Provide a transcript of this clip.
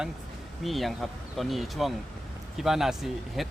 มีอหยังครับ ตอนนี้ช่วงคิดว่าน่าสิเฮ็ด